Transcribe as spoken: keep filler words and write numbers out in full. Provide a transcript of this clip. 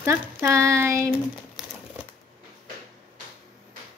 Snack time!